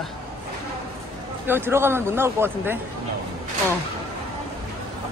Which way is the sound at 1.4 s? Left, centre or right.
Centre.